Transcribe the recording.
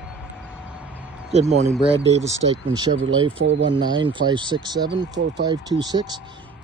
Good morning, Brad Davis, Stykemain Chevrolet, 419-567-4526.